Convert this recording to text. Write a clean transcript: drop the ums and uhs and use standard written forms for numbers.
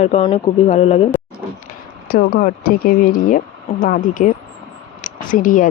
যার কারণে খুবই ভালো লাগে। তো ঘর থেকে বেরিয়ে বাঁদিকে সিঁড়ি।